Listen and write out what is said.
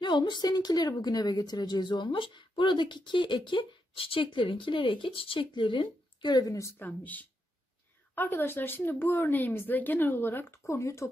Ne olmuş? Seninkileri bugün eve getireceğiz olmuş. Buradaki ki eki çiçeklerin, kileri eki çiçeklerin görevini üstlenmiş. Arkadaşlar şimdi bu örneğimizle genel olarak konuyu